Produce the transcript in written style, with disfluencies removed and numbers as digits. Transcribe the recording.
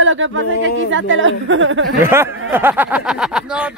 Lo que pasa es que quizás te lo... No,